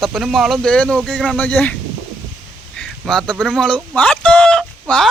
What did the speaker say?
മാത്തപ്പനും മാളും ദേ നോക്കിക്കണ. മാത്തപ്പനും മാളും മാത്തോ.